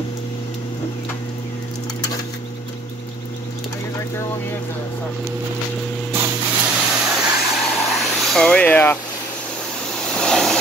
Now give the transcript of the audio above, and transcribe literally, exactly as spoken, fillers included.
I get right there along the edge of that sucker. Oh yeah.